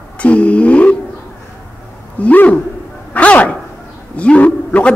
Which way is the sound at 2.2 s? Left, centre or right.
Left.